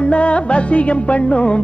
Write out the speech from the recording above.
வசியம் பண்ணும்.